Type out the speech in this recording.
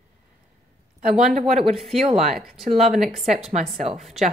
I wonder what it would feel like to love and accept myself just